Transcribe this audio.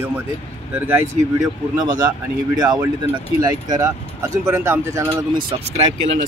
व्हिडिओमध्ये. तर गाईज, ही व्हिडिओ पूर्ण बघा आणि ही व्हिडिओ आवडली तर नक्की लाईक करा. अजूनपर्यंत आमच्या चॅनलला तुम्ही सबस्क्राईब केलं नसेल.